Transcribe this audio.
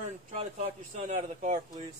Try to talk your son out of the car, please.